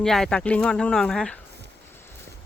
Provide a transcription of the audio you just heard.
ยายตักลิงงอนทั้งนองนะคะ